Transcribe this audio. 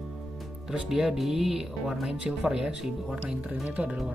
Terus dia diwarnain silver ya, si warna interiornya itu adalah.